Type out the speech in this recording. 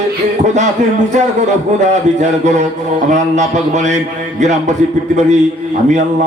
খোদা তুমি বিচার করো, খোদা বিচার করো। আমার আল্লাহ পাক বলেন, গ্রামবাসী পৃথিবী, আমি আল্লাহ।